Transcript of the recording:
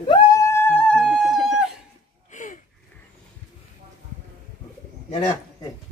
ଇଆଡ଼େ ଆ।